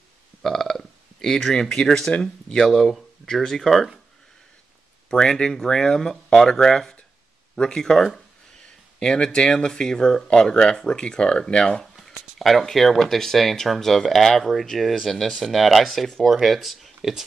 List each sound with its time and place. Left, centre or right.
0.4 s a sound: centre
2.1 s speech: centre
5.1 s speech: centre
8.6 s speech: left
11.8 s a sound: centre
12.7 s speech: centre